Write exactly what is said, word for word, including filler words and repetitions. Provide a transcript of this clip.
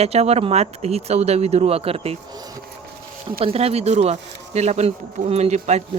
त्याच्यावर मात ही चौदावी दुर्वा करते. पंधरावी दुर्वा ज्याला आपण म्हणजे पाच.